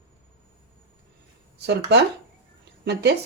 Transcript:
ಸ್ವಲ್ಪ ಮತ್ತು.